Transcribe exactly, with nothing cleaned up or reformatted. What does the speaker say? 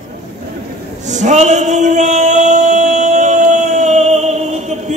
Salidura.